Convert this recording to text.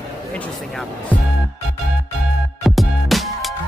interesting happens.